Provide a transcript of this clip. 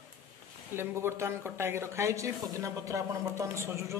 ଲେମ୍ବୁ ବର୍ତ୍ତମାନ କଟା ହେଇକି ରଖାହେଇଛି। ପୁଦିନା ପତ୍ର ଆପଣ ବର୍ତ୍ତମାନ ସଜୁଛନ୍ତି।